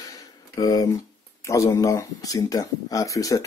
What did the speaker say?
Azonnal szinte átfűzhető.